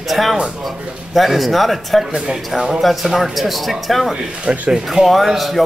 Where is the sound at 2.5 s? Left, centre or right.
Centre.